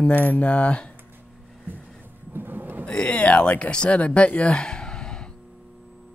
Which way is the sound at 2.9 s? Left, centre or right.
Left.